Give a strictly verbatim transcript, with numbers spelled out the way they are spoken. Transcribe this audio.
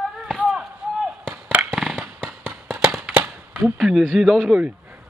Oh punaise, il est dangereux lui.